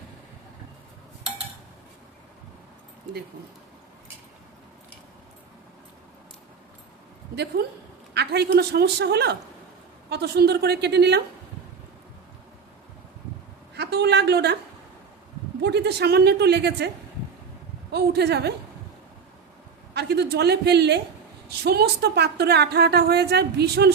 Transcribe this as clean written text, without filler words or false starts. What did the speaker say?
দেখুন দেখুন, আঠাই কোনো সমস্যা হলো? কত সুন্দর করে কেটে নিলাম, হাতেও লাগলো না, বটিতে সামান্য একটু লেগেছে, ও উঠে যাবে। আর কিন্তু জলে ফেললে সমস্ত পাত্রে আঠা আঠা হয়ে যায়, ভীষণ।